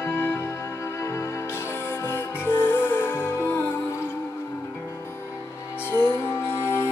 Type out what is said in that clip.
Can you come to me?